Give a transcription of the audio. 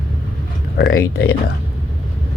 Alright, ayan na.